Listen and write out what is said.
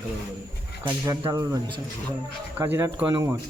কাজিরহাট দালাল বাড়ি। কাজিরহাট কয় নং ওয়ার্ড?